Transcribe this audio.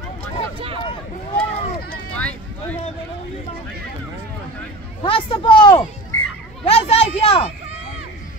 Pass the ball. Go, Xavier.